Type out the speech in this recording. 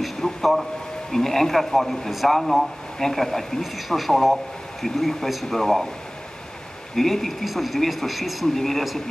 Inštruktor in je enkrat vodil plezalno, enkrat alpinistično šolo, pri drugih pa je sodeloval. V letih 1996.